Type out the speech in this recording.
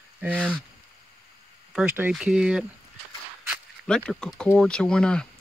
And first aid kit, electrical cord, so when I